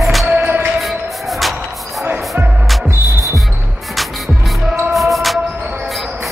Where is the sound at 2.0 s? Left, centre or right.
Right.